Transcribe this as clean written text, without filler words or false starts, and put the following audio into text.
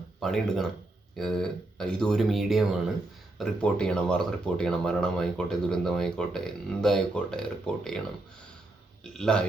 പണിയെടുക്കണം. ഇതൊരു മീഡിയമാണ്. റിപ്പോർട്ട് ചെയ്യണം, വാർത്ത റിപ്പോർട്ട് ചെയ്യണം. മരണമായിക്കോട്ടെ, ദുരന്തമായിക്കോട്ടെ, എന്തായിക്കോട്ടെ, റിപ്പോർട്ട് ചെയ്യണം. എല്ലാ.